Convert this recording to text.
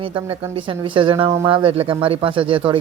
તમને કન્ડિશન વિશે જણાવવામાં આવે, એટલે કે મારી પાસે જે થોડી.